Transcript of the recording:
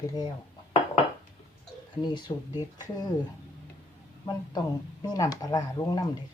ไปแล้ว อันนี้สูตรเด็ดคือ มันต้องมีน้ำปลาร้าลงนำเด้